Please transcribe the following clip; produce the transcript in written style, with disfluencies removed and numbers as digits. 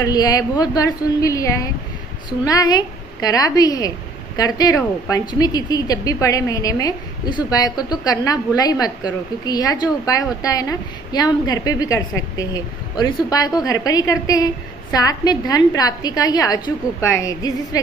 लिया है, बहुत बार सुन भी लिया है, सुना है, करा भी है, करते रहो। पंचमी तिथि जब भी पड़े महीने में इस उपाय को तो करना भूला ही मत करो, क्योंकि यह जो उपाय होता है ना, यह हम घर पे भी कर सकते हैं और इस उपाय को घर पर ही करते हैं। साथ में धन प्राप्ति का यह अचूक उपाय है। जिस जिस।